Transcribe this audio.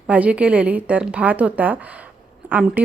भाजी केलेली, तर भात होता, आमटी.